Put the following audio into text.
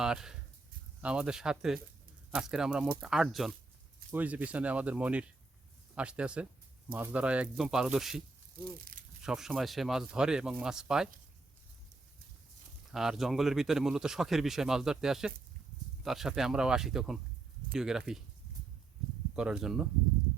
আর আমাদের সাথে আজকের আমরা মোট 8 জন। ওই যে পিছনে আমাদের মনির আসতে আছে, মাছ ধরায় একদম পারদর্শী, সবসময় সে মাছ ধরে এবং মাছ পায়। আর জঙ্গলের ভিতরে মূলত শখের বিষয় মাছ ধরতে আসে, তার সাথে আমরাও আসি তখন ভিডিওগ্রাফি করার জন্য।